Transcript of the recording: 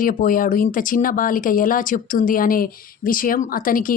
పోయాడు. ఇంత చిన్న బాలిక ఎలా చెప్తుంది అనే విషయం అతనికి.